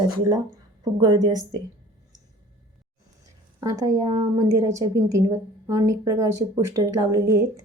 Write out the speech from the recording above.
रात्रीला खूप गर्दी असते. आता या मंदिराच्या भिंतींवर अनेक प्रकारचे पोस्टर लावलेली आहेत.